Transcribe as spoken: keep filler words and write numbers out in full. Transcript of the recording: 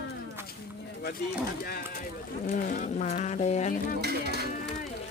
สวัสดีครับยาย อืมมาแล้วนะ